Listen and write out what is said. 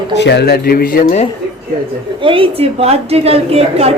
শিয়ালদা ডিভিশনে। ঠিক আছে। এই যে birthday girl cake.